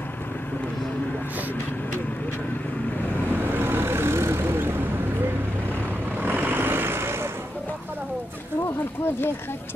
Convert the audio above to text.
روح اركض هيك.